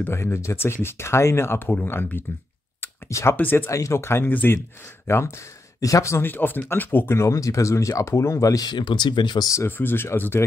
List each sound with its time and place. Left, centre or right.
0.1 s speech: left
3.1 s speech: left
3.3 s speech: left
3.7 s speech: left
5.0 s speech: left
5.8 s speech: left
6.2 s speech: left
7.2 s speech: left
8.6 s speech: left
9.7 s speech: left